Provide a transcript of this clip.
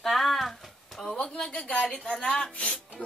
Ka. Oh, wag nagagalit, anak.